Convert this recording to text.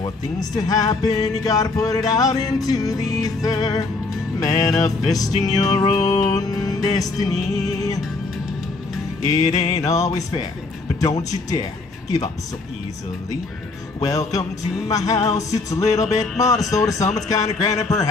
For things to happen, you gotta put it out into the ether, manifesting your own destiny. It ain't always fair, but don't you dare give up so easily. Welcome to my house, it's a little bit modest, though to some it's kind of grand and perhaps.